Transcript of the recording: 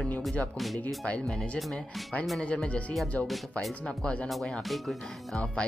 करनी होगी जो आपको मिलेगी फाइल मैनेजर में। फाइल मैनेजर में जैसे ही आप जाओगे तो फाइल्स में आपको आ जाना होगा। यहाँ पे एक फाइल।